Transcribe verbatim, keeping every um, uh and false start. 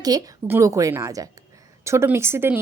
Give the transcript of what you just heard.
গুঁড়ো করে নেওয়া যাক। ছোটো মিক্সিতে নিয়ে।